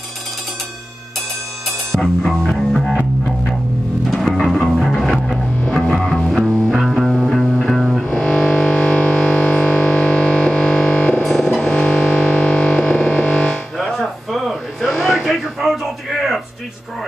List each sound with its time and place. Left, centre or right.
2.0 s music: centre
4.1 s music: centre
6.3 s music: centre
11.2 s music: centre
13.9 s a sound: centre